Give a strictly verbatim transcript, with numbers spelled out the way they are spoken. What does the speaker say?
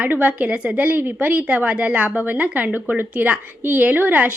ಮಾಡುವ ಕೆಲಸದಲ್ಲಿ ವಿಪರೀತವಾದ ಲಾಭವನ್ನು ಕಂಡುಕೊಳ್ಳುತ್ತೀರಾ. ಈ ಏಳು ರಾಶಿ.